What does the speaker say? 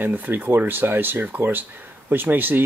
And the 3/4 size here, of course, which makes it